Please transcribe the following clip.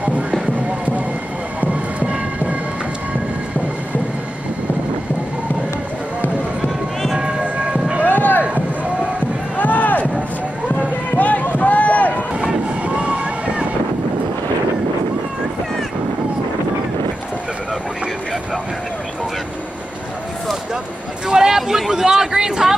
What happened with the Walgreens? How